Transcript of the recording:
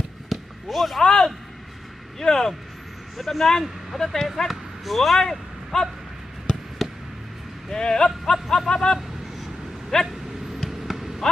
Good on เยี่ยมเป็นตำแหน่งเขาจะเตะเซ็ตสวย up โอเค up up up up up เซ็ต